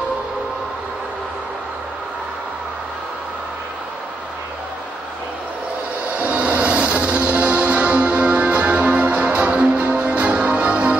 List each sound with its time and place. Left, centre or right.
6.1 s music: right